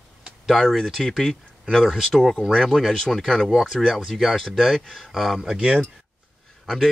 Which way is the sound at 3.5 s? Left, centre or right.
Centre.